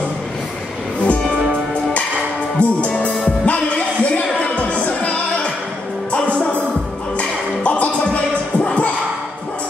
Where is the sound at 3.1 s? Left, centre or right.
Centre.